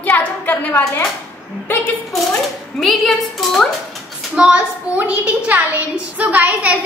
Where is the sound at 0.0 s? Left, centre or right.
Left.